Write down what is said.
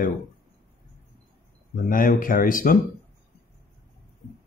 The male carries them.